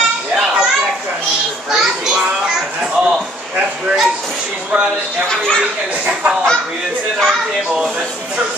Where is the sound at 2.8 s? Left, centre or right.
Centre.